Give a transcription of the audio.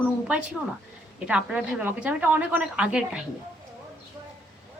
কোনো উপায় ছিল না? এটা আপনারা ভেবে আমাকে জানাবেন। এটা অনেক অনেক আগের কাহিনী।